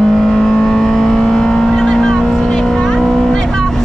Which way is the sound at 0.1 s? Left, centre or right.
Centre.